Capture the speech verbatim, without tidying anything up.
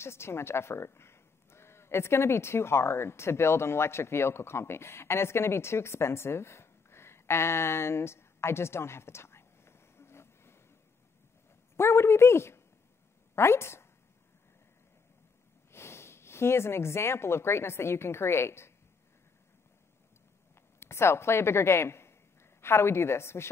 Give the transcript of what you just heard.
Just too much effort. It's gonna be too hard to build an electric vehicle company, and it's gonna be too expensive, and I just don't have the time. Where would we be, right? He is an example of greatness that you can create. So play a bigger game. How do we do this? We